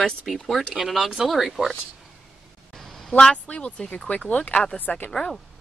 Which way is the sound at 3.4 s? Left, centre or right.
Left.